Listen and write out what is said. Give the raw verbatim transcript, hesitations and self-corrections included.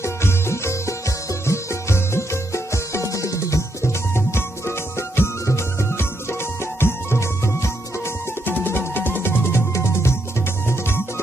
(no speech)